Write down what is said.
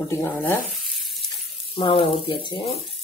ஊற்றிக்கலாம். அதில் மாவில் ஊற்றியாச்சு.